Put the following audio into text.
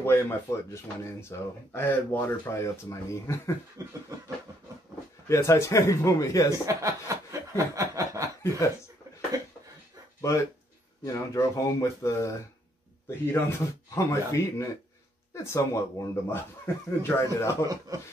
Away, and my foot just went in, so I had water probably up to my knee. Yeah, Titanic moment, yes. Yes. But, you know, drove home with the heat on my feet, and it somewhat warmed them up, dried it out.